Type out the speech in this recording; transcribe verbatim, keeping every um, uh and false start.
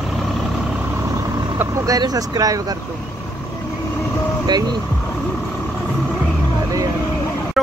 पप्पू कह रहे सब्सक्राइब कर दो कहीं। अरे यार।